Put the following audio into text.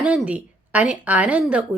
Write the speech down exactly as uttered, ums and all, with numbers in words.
आनंदी आणि आनंद.